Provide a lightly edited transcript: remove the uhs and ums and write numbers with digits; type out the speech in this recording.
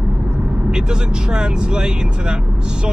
It doesn't translate into that sonic.